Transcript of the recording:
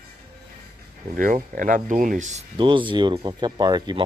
Entendeu? É na Dunes, 12 euros qualquer par aqui.